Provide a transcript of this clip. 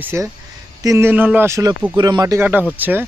3 দিন হলো আসলে পুকুরে মাটি কাটা হচ্ছে।